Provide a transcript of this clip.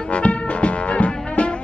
(no speech)